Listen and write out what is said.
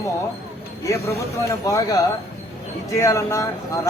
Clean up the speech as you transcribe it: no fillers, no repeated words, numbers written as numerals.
ఏ ప్రభుత్వమైనా బాగా ఇది చేయాలన్నా.